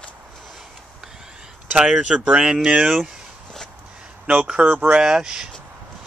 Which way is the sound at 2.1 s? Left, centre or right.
Centre.